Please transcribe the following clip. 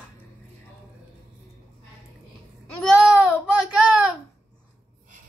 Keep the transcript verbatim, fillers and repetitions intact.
No, fuck off!